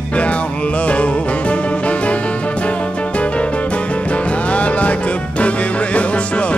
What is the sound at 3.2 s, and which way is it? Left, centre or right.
Music, left.